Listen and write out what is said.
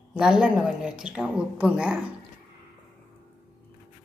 நல்லெண்ணெய் கொஞ்சம் வச்சுருக்கேன், உப்புங்க.